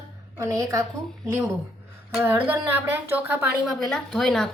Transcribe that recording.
અને એક આખું લીંબુ. હવે હળદરને આપણે ચોખ્ખા પાણીમાં પહેલાં ધોઈ નાખવું.